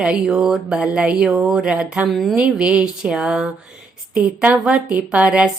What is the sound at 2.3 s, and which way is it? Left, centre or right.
Speech, centre.